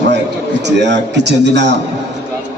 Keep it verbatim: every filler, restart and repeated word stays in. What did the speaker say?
కి చెందిన.